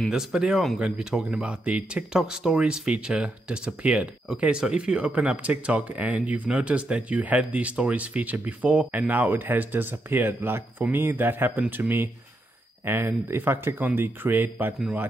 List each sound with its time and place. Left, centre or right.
0.1 s speech: centre; by 11.6 s right
12.8 s speech: right